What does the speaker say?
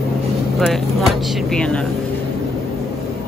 But one should be enough.